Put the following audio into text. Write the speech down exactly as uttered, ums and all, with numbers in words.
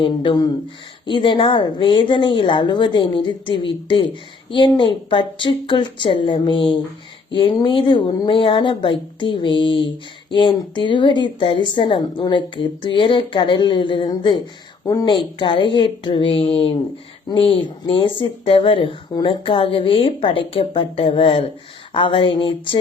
வேண்டும். இதனால் வேதனையில் அழுவதை நிறுத்திவிட்டு என்னை பற்றிக்கொள் செல்லமே. என் மீது உண்மையான பக்தி வை. என் திருவடி தரிசனம் உனக்கு துயர கடலிலிருந்து உன்னை கரையேற்றுவேன். நீ நேசித்தவர் உனக்காகவே படைக்கப்பட்டவர். அவரை நிச்சயம்.